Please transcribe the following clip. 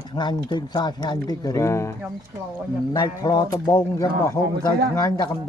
ឆ្ងាញ់តិចសាឆ្ងាញ់តិចការី ខ្ញុំស្ល ណែកស្លដបងអញ្ចឹងបើហូបមិនសូវឆ្ងាញ់តែកំ។